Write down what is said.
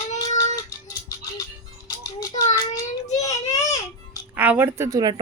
आवडतं तुला?